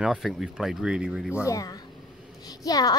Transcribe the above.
I think we've played really, really well. Yeah.